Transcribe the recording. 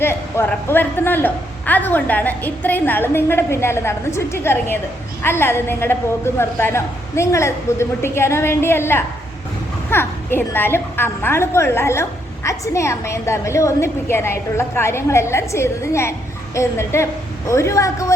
ഉറപ്പ് വരുത്തണമല്ലോ. അതുകൊണ്ടാണ് ഇത്രയും നാൾ നിങ്ങളുടെ പിന്നാലെ നടന്ന് ചുറ്റിക്കറങ്ങിയത്. അല്ലാതെ നിങ്ങളുടെ പോക്ക് നിർത്താനോ നിങ്ങളെ ബുദ്ധിമുട്ടിക്കാനോ വേണ്ടിയല്ല. എന്നാലും അമ്മ ആള് കൊള്ളാലോ. അച്ഛനെയും അമ്മയും തമ്മിൽ ഒന്നിപ്പിക്കാനായിട്ടുള്ള കാര്യങ്ങളെല്ലാം ചെയ്തത് ഞാൻ. എന്നിട്ട് ഒരു വാക്ക്.